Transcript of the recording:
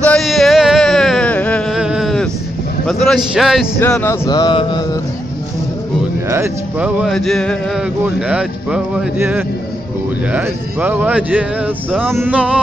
Надоест, возвращайся назад. Гулять по воде, гулять по воде, гулять по воде со мной.